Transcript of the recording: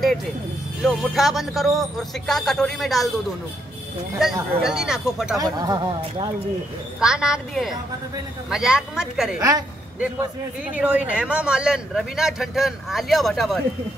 Date है। लो मुठा बंद करो और सिक्का कटोरी में डाल दो दोनों। जल्दी नाखो फटाफट। डाल दिए। कहाँ नाक दिए? मजाक मत करे। देखो तीन हीरोइन हेमा मालिनी, रवीना टंडन, आलिया भट्ट।